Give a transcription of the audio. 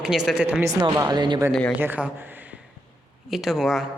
Niestety tam jest nowa, ale nie będę nią jechał. I to była.